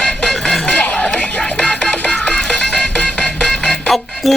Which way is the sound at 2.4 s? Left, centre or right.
Centre.